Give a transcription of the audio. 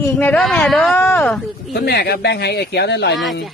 อีกนะเด้อแม่เด้อ คุณแม่ก็แบ่งให้ไอ้เขียวได้100